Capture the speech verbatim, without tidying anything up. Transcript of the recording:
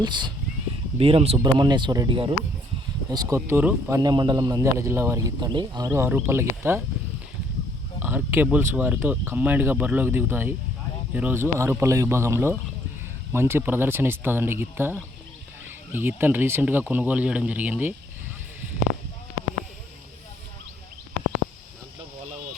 బీరం సుబ్రహ్మణ్యేశ్వర రెడ్డి గారు, ఎస్ కొత్తూరు, పాణ్యం మండలం, నంద్యాల జిల్లా వారి గిత్త అండి. ఆరు ఆరు పళ్ళ గిత్త. ఆర్కే బుల్స్ వారితో కంబైన్డ్గా బరిలోకి దిగుతాయి ఈరోజు. ఆరు పళ్ళ విభాగంలో మంచి ప్రదర్శన ఇస్తుందండి గిత్త. ఈ గిత్తను రీసెంట్గా కొనుగోలు చేయడం జరిగింది.